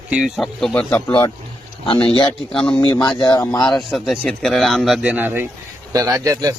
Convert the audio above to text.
23 ऑक्टोबरचा plot आणि या ठिकाणून मी माझ्या महाराष्ट्रातल्या शेतकऱ्याला अंदाज देणार आहे. तर राज्यातल्या.